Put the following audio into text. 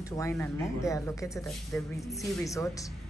To Wine and More. They are located at the Sea Resort.